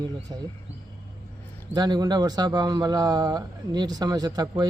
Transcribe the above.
నీళ్ళు వచ్చాయి. దాని గుండా వర్షాభావం వల్ల నీటి సమస్య తక్కువ.